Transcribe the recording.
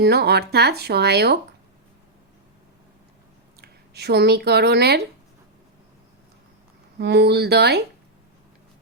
অর্থাৎ সহায়ক সমীকরণের মূলদ্বয়।